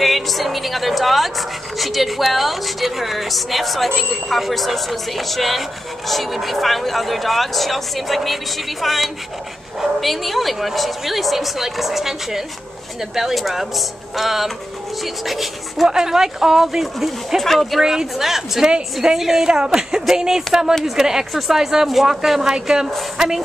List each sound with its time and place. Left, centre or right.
0.0 s a woman's voice: centre
15.9 s speech: centre